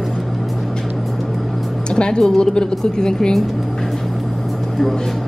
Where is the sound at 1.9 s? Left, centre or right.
Left.